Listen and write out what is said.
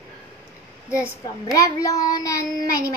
This from Revlon and many.